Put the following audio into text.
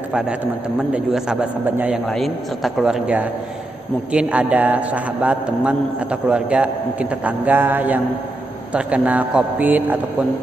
Kepada teman-teman dan juga sahabat-sahabatnya yang lain serta keluarga. Mungkin ada sahabat, teman atau keluarga, mungkin tetangga yang terkena COVID ataupun.